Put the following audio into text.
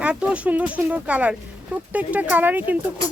এত সুন্দর সুন্দর কালার, প্রত্যেকটা কালারই কিন্তু খুব।